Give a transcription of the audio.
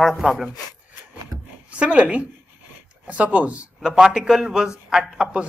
Not a problem. Similarly, suppose the particle was at a position.